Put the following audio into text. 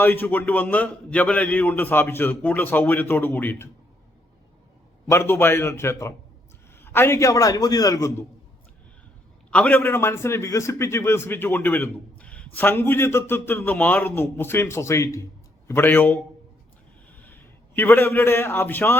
കൊണ്ടുവന്ന് ജബൽ അലി കൊണ്ട് സ്ഥാപിച്ചത് കൂടുതൽ സൗകര്യത്തോട് കൂടിയിട്ട് ബർദുബായിലെ ക്ഷേത്രം. അതിനൊക്കെ അവിടെ അനുമതി നൽകുന്നു. അവരവരുടെ മനസ്സിനെ വികസിപ്പിച്ച് വികസിപ്പിച്ച് കൊണ്ടുവരുന്നു. സങ്കുചിതത്വത്തിൽ നിന്ന് മാറുന്നു മുസ്ലിം സൊസൈറ്റി. ഇവിടെയോ, ഇവിടെ അവരുടെ ആ വിശാല